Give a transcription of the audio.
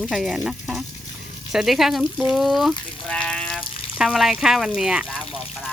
ขยันนะคะ สวัสดีค่ะคุณปู สวัสดีครับ ทำอะไรคะวันเนี้ย ล้างบ่อปลา